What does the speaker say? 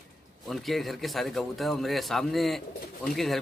उनके घर के सारे कबूतर और मेरे सामने उनके घर।